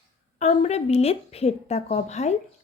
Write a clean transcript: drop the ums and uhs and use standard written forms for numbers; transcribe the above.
আমরা বিলেত ফেরতা কভাই।